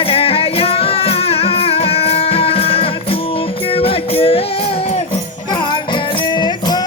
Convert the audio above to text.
தூக்கி வைக்க கால்களே.